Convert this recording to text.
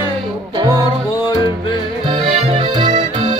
Por volver.